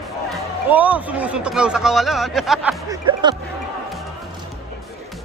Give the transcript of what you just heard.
Oo, sumusuntok na sa kawalan.